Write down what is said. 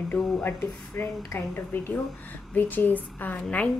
Do a different kind of video, which is 9